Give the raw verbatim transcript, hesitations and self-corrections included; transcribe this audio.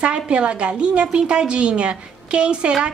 Pela Galinha Pintadinha. Quem será?